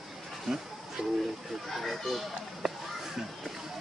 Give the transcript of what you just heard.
ស្រួលទៅ។